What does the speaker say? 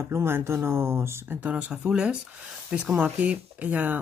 Pluma en tonos azules. Veis como aquí ella.